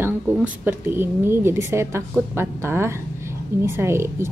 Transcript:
Lengkung seperti ini, jadi saya takut patah. Ini saya